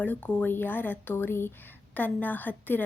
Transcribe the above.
ಬಳುಕು ವೈಯಾರ ತೋರಿ ತನ್ನ ಹತ್ತಿರ.